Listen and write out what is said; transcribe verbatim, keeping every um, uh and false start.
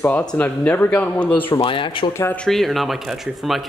Spots, and I've never gotten one of those for my actual cat tree, or not my cat tree, for my